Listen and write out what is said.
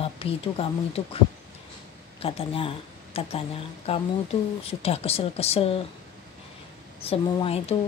Babi itu kamu itu katanya kamu itu sudah kesel-kesel semua itu.